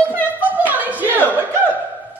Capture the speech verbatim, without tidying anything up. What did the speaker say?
Playing football and shit. Yeah, wake up.